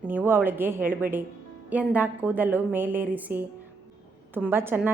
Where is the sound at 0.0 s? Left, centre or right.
Centre.